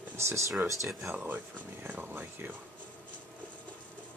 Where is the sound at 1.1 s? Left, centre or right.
Right.